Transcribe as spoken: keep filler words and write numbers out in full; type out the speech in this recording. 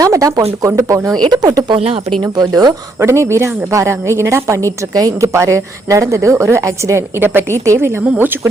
நாம தான் பொண்ணு கொண்டு போகணும், எது போட்டு போகலாம் அப்படின்னு போது உடனே வீரா அங்க வராங்க. என்னடா பண்ணிட்டு இருக்க, இங்க பாரு, நடந்தது ஒரு ஆக்சிடென்ட், இதை பத்தி தேவையில்லாம மூச்சு கூட.